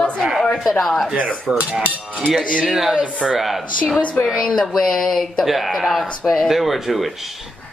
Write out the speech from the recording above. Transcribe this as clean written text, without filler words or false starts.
Wasn't Orthodox. He had a fur hat on. Yeah, he didn't have the fur hat. She was wearing the wig, the Orthodox wig. They were Jewish.